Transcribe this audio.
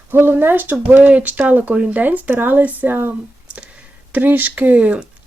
Головне, щоб ви читали кожен день, старалися трішки.